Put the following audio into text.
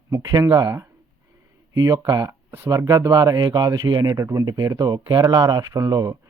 ముఖ్యంగా ఈ యొక్క స్వర్గద్వార ఏకాదశి అనేటటువంటి పేరుతో కేరళ రాష్ట్రంలో.